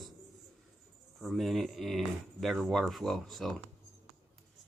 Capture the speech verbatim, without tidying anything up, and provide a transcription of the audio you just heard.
Per minute and better water flow. So.